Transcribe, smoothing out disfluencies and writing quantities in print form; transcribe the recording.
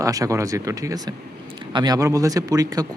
আশা করা যেত, ঠিক আছে? আমি আবার বলতেছি, পরীক্ষা।